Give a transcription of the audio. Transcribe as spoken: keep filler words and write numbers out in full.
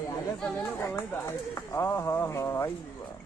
अह।